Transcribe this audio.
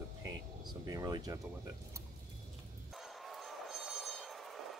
The paint, so I'm being really gentle with it.